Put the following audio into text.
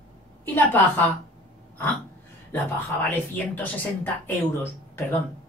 Y la paja, ah, la paja vale 160 euros, perdón,